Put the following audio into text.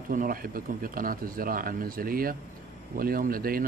نرحب بكم في قناة الزراعة المنزلية. واليوم لدينا.